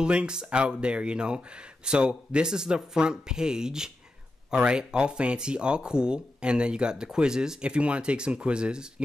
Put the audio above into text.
Links out there, you know. So this is the front page. All right, all fancy, all cool. And then you got the quizzes if you want to take some quizzes.